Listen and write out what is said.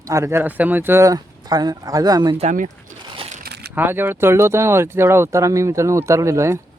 अर्ध्या रस्त्यामध्ये आलो आहे. म्हणजे आम्ही हा जेवढा चढलो होतो ना वरती, तेवढा उतार आम्ही मित्रांनो उतरलेलो आहे.